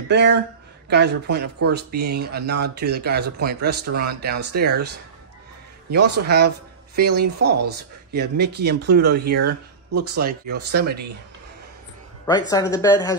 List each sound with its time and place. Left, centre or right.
0.1 s speech: right
6.1 s speech: right
12.3 s speech: centre